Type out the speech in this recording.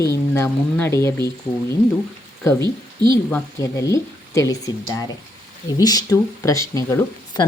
ಮುನ್ನಡೆಯಬೇಕು ಎಂದು ಕವಿ ಈ ವಾಕ್ಯದಲ್ಲಿ ತಿಳಿಸಿದ್ದಾರೆ. ಇವಿಷ್ಟು ಪ್ರಶ್ನೆಗಳು.